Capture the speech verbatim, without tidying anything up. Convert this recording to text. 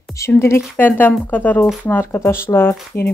Şimdilik benden bu kadar olsun arkadaşlar. Yeni